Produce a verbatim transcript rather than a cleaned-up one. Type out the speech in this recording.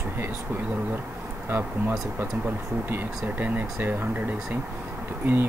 जो है इसको इधर उधर आप घुमा सकते। For example forty x है, टेन एक्स है, हंड्रेड एक्स है, तो इन्हीं।